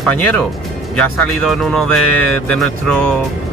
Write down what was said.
Compañero, ya ha salido en uno de nuestros